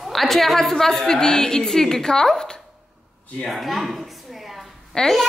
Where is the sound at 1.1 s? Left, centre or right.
Centre.